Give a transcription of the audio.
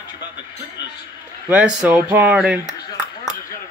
Wrestle party.